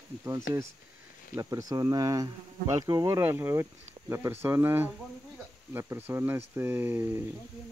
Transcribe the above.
Entonces la persona.